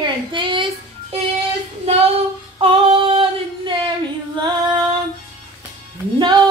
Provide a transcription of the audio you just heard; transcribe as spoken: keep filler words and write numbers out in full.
And this is no ordinary love. No.